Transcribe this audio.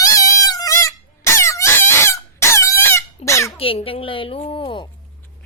บ่นเก่งจังเลยลูก